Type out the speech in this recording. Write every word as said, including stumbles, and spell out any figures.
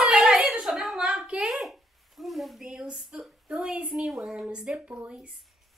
Peraí, deixa eu me arrumar. Quê? Oh, meu Deus, dois mil anos depois.